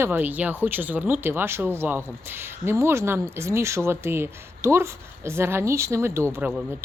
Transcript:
Я хочу звернути вашу увагу. Не можна змішувати торф з органічними добривами.